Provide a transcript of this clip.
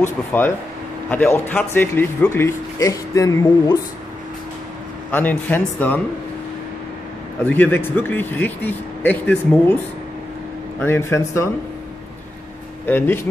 Moosbefall. Hat er auch tatsächlich wirklich echten Moos an den Fenstern. Also hier wächst wirklich richtig echtes Moos an den Fenstern. Nicht